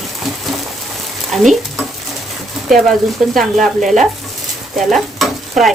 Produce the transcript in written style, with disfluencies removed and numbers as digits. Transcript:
आणि त्या बाजून पण चांगलं आपल्याला त्याला फ्राय.